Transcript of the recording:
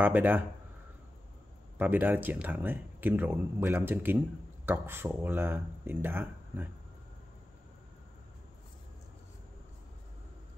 Pobeda. Pobeda là chiến thắng đấy, kim rốn 15 chân kính, cọc số là đến đá này.